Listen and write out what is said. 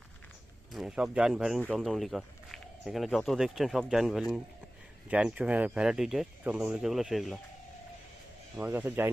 সব giant variant চন্দ্রমল্লিকা। এখানে যত দেখছেন সব giant variant, giant variety যে চন্দ্রমল্লিকাগুলো সেগুলো। আমার কাছে জায়ান্ট।